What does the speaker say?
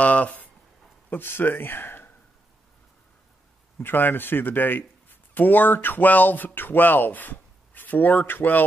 Let's see. I'm trying to see the date. 4/12/12. 4/12.